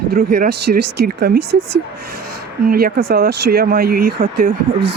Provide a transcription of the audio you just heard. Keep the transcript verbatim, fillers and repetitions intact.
Другий раз через кілька місяців. Я казала, що я маю їхати в